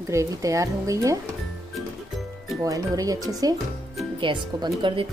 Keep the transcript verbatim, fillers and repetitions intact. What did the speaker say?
Gravy तैयार हो गई है, बॉयल हो रही है अच्छे से। गैस को बंद कर देते।